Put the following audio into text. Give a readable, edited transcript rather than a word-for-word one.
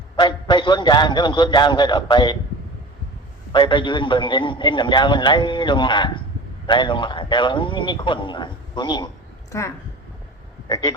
ไปสวนยาง แต่มันสวนยางก็ไปยืนเบิ่ง เห็นน้ำยางมันไหลลงมา ไหลลงมา แต่ว่ามันมีคนน่ะ ผู้หญิง ค่ะ ก็คิด